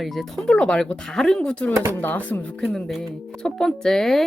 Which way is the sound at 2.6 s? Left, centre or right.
Centre.